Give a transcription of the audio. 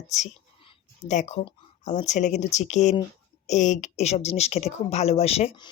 দেখো আমার ছেলে কিন্তু চিকেন, এগ এসব জিনিস খেতে খুব ভালোবাসে।